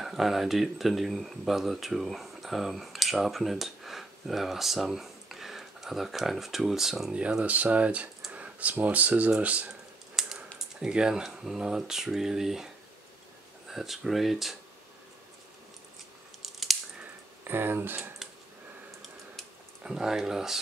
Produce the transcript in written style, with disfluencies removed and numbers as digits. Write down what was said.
And I didn't even bother to sharpen it. There are some other kind of tools on the other side. Small scissors. Again, not really that great. And an eyeglass.